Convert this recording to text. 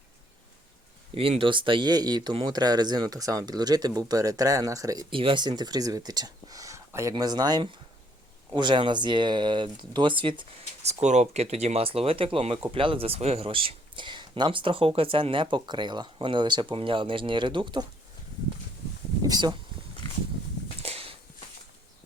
Він достає, і тому треба резину так само підложити, бо перетре нахер і весь антифріз витече. А як ми знаємо, уже у нас є досвід з коробки, тоді масло витекло, ми купляли за свої гроші. Нам страховка це не покрила. Вони лише поміняли нижній редуктор і все.